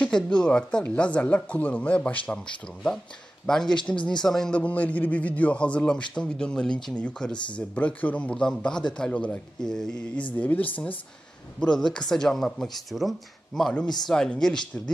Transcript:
Tedbir olarak da lazerler kullanılmaya başlanmış durumda. Ben geçtiğimiz Nisan ayında bununla ilgili bir video hazırlamıştım. Videonun da linkini yukarı size bırakıyorum. Buradan daha detaylı olarak izleyebilirsiniz. Burada da kısaca anlatmak istiyorum. Malum İsrail'in geliştirdiği